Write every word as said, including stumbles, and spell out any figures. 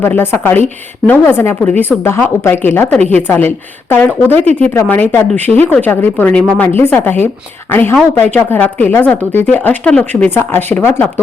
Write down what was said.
सकाळी नऊ वाजण्यापूर्वी सुद्धा हा उपाय केला तरीही चालेल, कारण उदय तिथीप्रमाणे त्या दिवशीही कोजागरी पौर्णिमा मानली जात आहे आणि हा उपाय ज्या घरात केला जातो तिथे अष्टलक्ष्मीचा आशीर्वाद लाभतो.